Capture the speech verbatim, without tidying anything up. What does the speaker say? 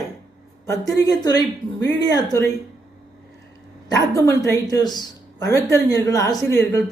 பத்திரிகை துறை, மீடியா துறை, டாக்குமெண்ட் ரைட்டர்ஸ், வழக்கறிஞர்கள், ஆசிரியர்கள்.